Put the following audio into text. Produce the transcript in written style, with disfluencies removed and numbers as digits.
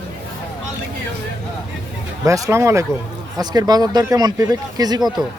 ভাই আসসালামু আলাইকুম, আজকের বাজার দর কেমন? পেঁপে কেজি কত?